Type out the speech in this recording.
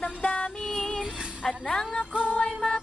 Damdamin at nang ako ay.